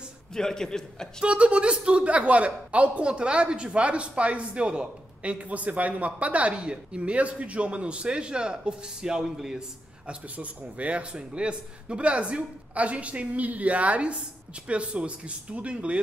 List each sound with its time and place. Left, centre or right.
0.3 s a man's voice: centre
1.2 s speech: right
10.0 s speech: right